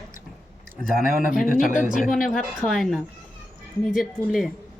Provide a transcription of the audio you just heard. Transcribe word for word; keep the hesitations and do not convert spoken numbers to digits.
জানেও না ভিডিও চালু এমনি তো হয়েছে। জীবনে ভাত খাওয়ায় না, নিজে তুলে।